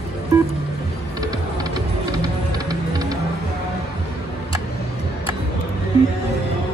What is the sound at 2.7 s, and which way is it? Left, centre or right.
Music, centre.